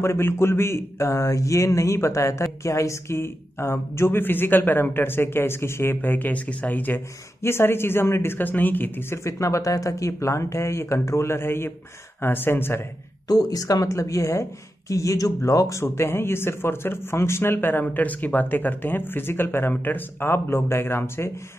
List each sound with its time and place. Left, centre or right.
0.0 s speech: left
13.3 s speech: left